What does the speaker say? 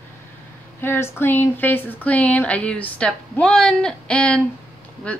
Hair's clean, face is clean. I use step 1 and